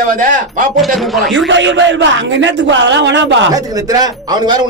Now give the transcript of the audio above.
வா போட்டு போலாம். இருப்பா இருப்பா இருப்பா, அங்க என்னத்துக்குப்பா? அதெல்லாம் வேணாப்பா. என்னத்துக்கு நிறுத்துற? அவனுக்கு வேற.